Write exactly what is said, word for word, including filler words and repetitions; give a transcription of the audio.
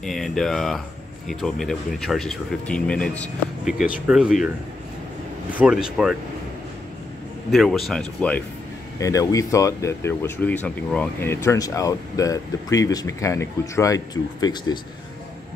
And uh, he told me that we're gonna charge this for fifteen minutes because earlier, before this part, there was signs of life. And uh, we thought that there was really something wrong, and it turns out that the previous mechanic who tried to fix this